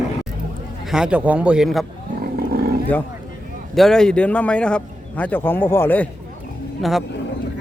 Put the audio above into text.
หาเจ้าของบ่เห็นครับ เดี๋ยว เราเดินมาไหมนะครับ หาเจ้าของบ่พอเลย นะครับ